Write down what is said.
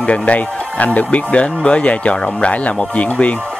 Gần đây, anh được biết đến với vai trò rộng rãi là một diễn viên.